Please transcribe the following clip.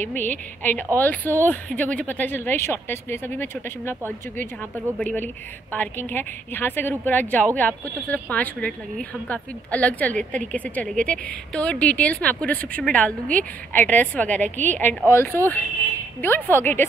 में। And also जो मुझे पता चल रहा है शॉर्टेस्ट प्लेस, अभी मैं छोटा शिमला पहुंच चुकी हूँ जहाँ पर वो बड़ी वाली पार्किंग है। यहाँ से अगर ऊपर आज जाओगे आपको तो सिर्फ 5 मिनट लगेंगे। हम काफ़ी अलग तरीके से चले गए थे, तो डिटेल्स मैं आपको डिस्क्रिप्शन में डाल दूँगी एड्रेस वगैरह की। And also don't forget to